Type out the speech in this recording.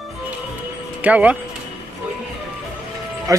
क्या हुआ?